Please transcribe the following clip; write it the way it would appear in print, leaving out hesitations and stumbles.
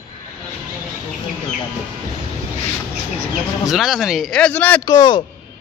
জুনায়েদ আছে নি? এ জুনায়েদ কো?